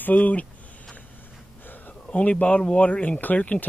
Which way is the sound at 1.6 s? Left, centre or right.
Left.